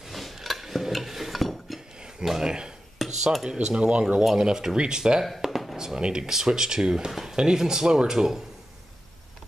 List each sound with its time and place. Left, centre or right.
0.1 s a sound: centre
2.2 s speech: centre
3.0 s dishes: centre
3.4 s speech: right
4.2 s speech: centre
4.5 s speech: centre
5.4 s a sound: centre
5.8 s speech: centre
7.1 s speech: centre
7.3 s speech: centre